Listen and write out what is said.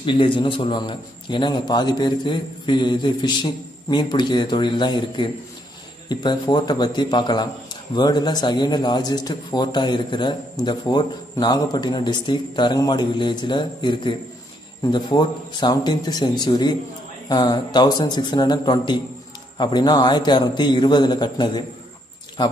வில்லேஜ்னு சொல்லுவாங்க. ஏன்னா அங்கே பாதி பேருக்கு இது ஃபிஷ்ஷிங் மீன் பிடிக்கிற தொழில் தான் இருக்குது. இப்போ ஃபோர்ட்டை பற்றி பார்க்கலாம். வேர்ல்டில் செகண்ட் லார்ஜஸ்ட் ஃபோர்ட்டாக இருக்கிற இந்த ஃபோர்ட் நாகப்பட்டினம் டிஸ்ட்ரிக்ட் தரங்கம்பாடி வில்லேஜில் இருக்குது. இந்த fort 17th century 1620 அப்படின்னா 1620 கட்டினது.